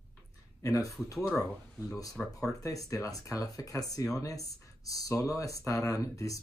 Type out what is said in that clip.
En el futuro, los reportes de las calificaciones solo estarán